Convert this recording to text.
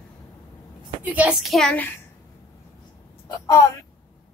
You guys can.